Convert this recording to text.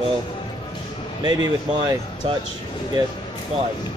Well, maybe with my touch, you get 5.